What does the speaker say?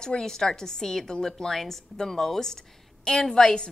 That's where you start to see the lip lines the most, and vice